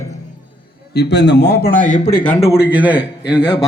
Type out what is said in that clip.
இப்போ இந்த மோப்ப நாய் எப்படி கண்டுபிடிக்குது? எனக்கு.